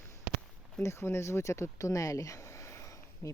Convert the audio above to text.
В них вони звуться тут тунелі. Мій